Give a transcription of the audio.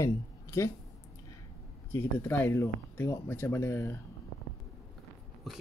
Okey, kita try dulu. Tengok macam mana.